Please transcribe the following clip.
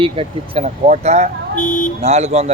కట్టించిన కోట 400.